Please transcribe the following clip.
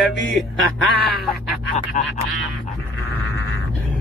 Heavy.